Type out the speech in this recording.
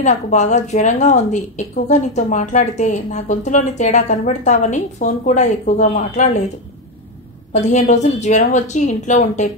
నాకు బాగా జ్వరంగా ఉంది. ఎక్కువగా నీతో మాట్లాడితే నా గొంతులోని తేడా కనిపెడతావని ఫోన్ కూడా ఎక్కువగా మాట్లాడలేదు. 15 రోజులు జ్వరం వచ్చి ఇంట్లో ఉంటే.